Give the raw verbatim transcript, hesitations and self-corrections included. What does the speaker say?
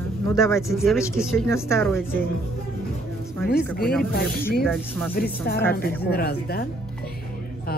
Ну давайте, девочки, сегодня второй день. Смотрите, Мы с Гэри пошли в ресторан один раз, да?